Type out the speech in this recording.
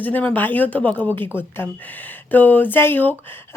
যদি আমার ভাই হতো বকাবকি করতাম। তো যাই হোক।